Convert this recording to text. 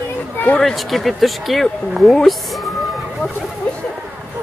Курочки, петушки, гусь.